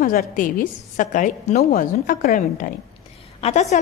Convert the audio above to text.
2023 सकाळी 9 वाजून 11 मिनिटांनी. आता चला.